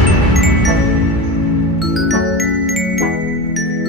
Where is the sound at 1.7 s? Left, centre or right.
Centre.